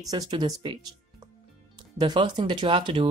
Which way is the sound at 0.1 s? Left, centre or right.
Centre.